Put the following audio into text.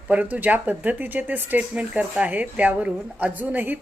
परंतु ज्या पद्धतीचे ते स्टेटमेंट करत आहेत त्यावरून अजूनही.